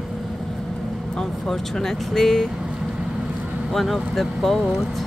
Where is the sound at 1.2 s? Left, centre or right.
Centre.